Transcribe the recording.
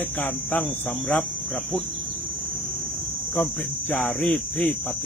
การตั้งสำรับพระพุทธ ก็เป็นจารีตที่ปฏิ